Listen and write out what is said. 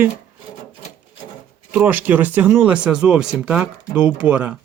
Трошки розтягнулася зовсім, так, до упора.